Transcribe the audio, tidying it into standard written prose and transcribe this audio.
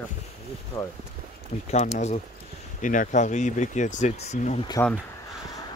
Ja, das ist toll. Ich kann also in der Karibik jetzt sitzen und kann.